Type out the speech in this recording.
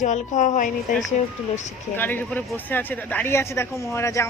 জল খাওয়া হয়নি, তাই সেও একটু লস্যি খেয়ে গাড়ির উপরে বসে আছে, দাঁড়িয়ে আছে দেখো মহারাজা।